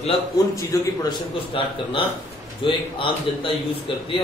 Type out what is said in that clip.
मतलब उन चीजों की प्रोडक्शन को स्टार्ट करना जो एक आम जनता यूज करती है।